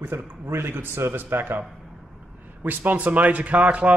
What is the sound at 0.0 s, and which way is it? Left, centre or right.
Speech, right.